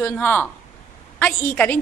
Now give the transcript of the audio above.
阵吼，啊，伊共恁。